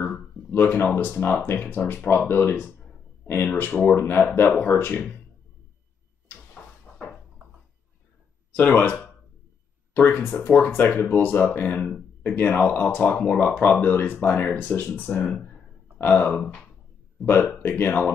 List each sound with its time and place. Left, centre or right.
0.5 s speech: left
6.5 s a sound: centre
8.5 s speech: left
15.2 s speech: centre
16.0 s speech: left
17.2 s speech: centre
17.6 s speech: left